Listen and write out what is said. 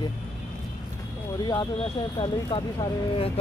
और यहाँ पे वैसे पहले ही काफ़ी सारे।